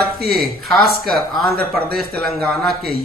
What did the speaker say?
भारतीय खासकर आंध्र प्रदेश, तेलंगाना के।